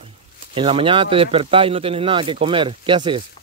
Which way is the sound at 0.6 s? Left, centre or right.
Centre.